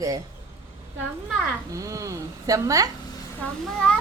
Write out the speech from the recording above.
செம்ம. செம்ம. செம்மையா.